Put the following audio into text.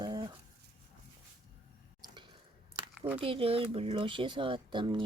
뿌리를 물로 씻어왔답니다.